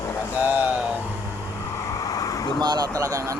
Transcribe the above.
Talagang dumalaw talaga ng